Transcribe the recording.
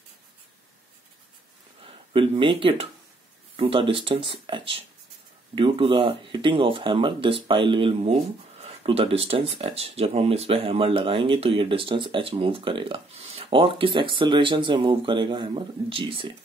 will make it to the distance h. Due to the hitting of hammer, this pile will move to the distance h. जब हम इस पे hammer लगाएंगे तो ये distance h move करेगा, और किस एक्सेलरेशन से मूव करेगा हैमर? G से।